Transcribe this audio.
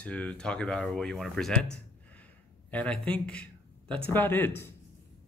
To talk about or what you want to present. And I think that's about it.